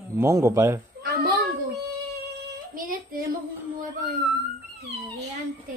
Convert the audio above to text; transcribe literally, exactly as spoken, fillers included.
Mongo parece. A Mongo. Mire, tenemos un nuevo integrante.